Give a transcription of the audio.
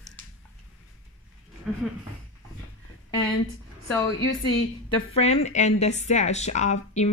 And so you see the frame and the sash are in